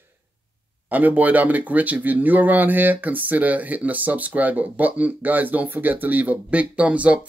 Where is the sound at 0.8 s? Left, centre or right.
Right.